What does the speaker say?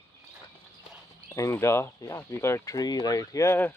And yeah, we got a tree right here.